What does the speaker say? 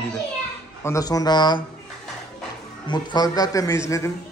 Ondan sonra mutfağı da temizledim.